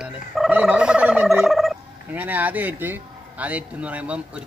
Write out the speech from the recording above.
അങ്ങനെ ആദ്യമായിട്ട് എന്ന് പറയുമ്പം ഒരു